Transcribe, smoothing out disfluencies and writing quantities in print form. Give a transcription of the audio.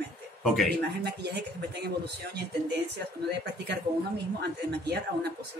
Ok. Y más el maquillaje que siempre está en evolución y en tendencias, uno debe practicar con uno mismo antes de maquillar a una posible.